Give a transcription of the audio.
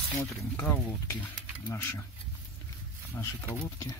Смотрим колодки наши. Наши колодки.